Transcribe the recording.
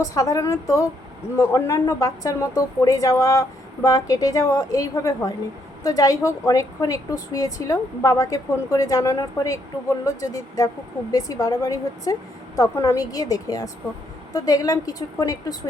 সাধারণত অন্যান্য বাচ্চার মতো পড়ে যাওয়া বা কেটে যাওয়া এইভাবে হয়নি। তো যাই হোক, অনেকক্ষণ একটু শুয়েছিল। বাবাকে ফোন করে জানানোর পরে একটু বলল, যদি দেখো খুব বেশি বাড়াবাড়ি হচ্ছে তখন আমি গিয়ে দেখে আসবো। তো দেখলাম কিছুক্ষণ একটু শুয়ে।